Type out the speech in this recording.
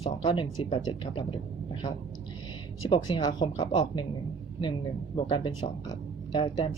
291487 ครับเรามาดูนะครับ 16 สิงหาคมครับออก 1 1 1 1 บวกกันเป็น 2 ครับ ได้แต้ม